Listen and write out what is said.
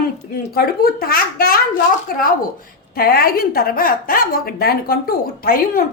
కడుపు తాగ్గా లాక్ రావు. తాగిన తర్వాత దానికంటూ ఒక టైం.